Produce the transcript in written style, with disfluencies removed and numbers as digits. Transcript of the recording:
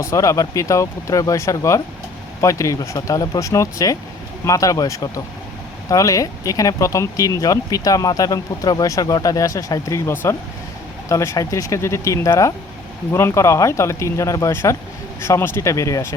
বছর, আবার পিতা ও পুত্রের বয়সের গড় 35 বছর। তাহলে প্রশ্ন হচ্ছে মাতার বয়স কত? তাহলে এখানে প্রথম তিনজন পিতা, মাতা এবং পুত্র বয়সের গড়টা দেওয়া আছে 37 বছর। তাহলে 37কে যদি 3 দ্বারা গুণন করা হয় তাহলে তিনজনের বয়সের সমষ্টিটা বেরিয়ে আসে।